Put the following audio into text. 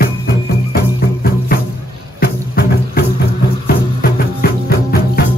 (no speech)